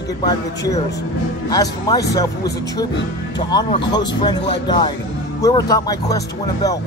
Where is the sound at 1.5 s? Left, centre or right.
Centre.